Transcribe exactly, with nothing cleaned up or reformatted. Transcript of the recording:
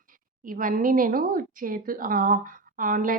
ఇవన్నీ నేను చేతు ఆన్లైన్.